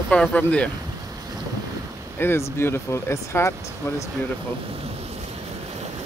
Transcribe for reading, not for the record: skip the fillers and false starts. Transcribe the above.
Far from there. It is beautiful. It's hot, but it's beautiful.